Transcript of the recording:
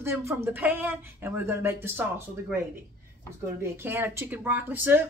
Them from the pan, and we're going to make the sauce or the gravy. It's going to be a can of chicken broccoli soup.